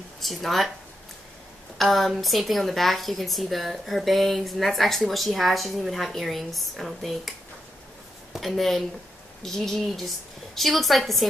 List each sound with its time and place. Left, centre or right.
0.2 s speech: centre
1.8 s a woman's voice: centre